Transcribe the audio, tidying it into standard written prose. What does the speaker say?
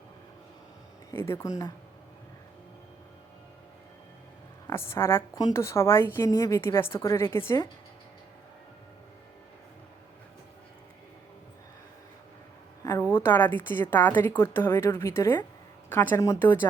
এই দেখুন না, আর সারাক্ষণ তো সবাইকে নিয়ে ব্যতিব্যস্ত করে রেখেছে। আর ও তাড়া দিচ্ছে যে তাড়াতাড়ি করতে হবে, এটার ভিতরে খাঁচার মধ্যেও।